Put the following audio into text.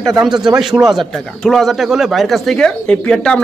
এটা দাম চাচ্ছে ভাই 16,000 টাকা। 16,000 টাকা হলে ভাইয়ের কাছ থেকে এই পেয়ারটা আমরা।